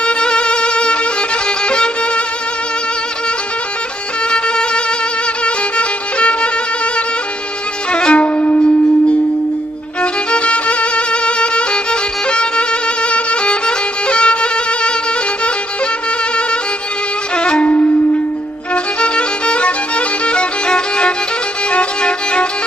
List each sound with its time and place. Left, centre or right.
0.0 s music: left
4.3 s music: left
7.9 s music: left
10.0 s violin: left
17.3 s music: left
18.7 s music: left
21.7 s violin: left